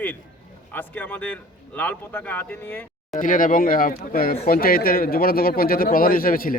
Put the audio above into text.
আজকে আমাদের লাল পতাকা হাতে নিয়ে ছিলেন এবং পঞ্চায়েতের যুবরাজনগর পঞ্চায়েতের প্রধান হিসেবে ছিলেন।